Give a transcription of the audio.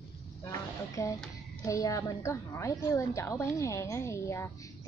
Rồi ok. Thì mình có hỏi phía bên chỗ bán hàng á, thì.